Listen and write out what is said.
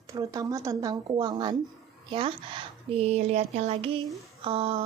terutama tentang keuangan ya. Dilihatnya lagi.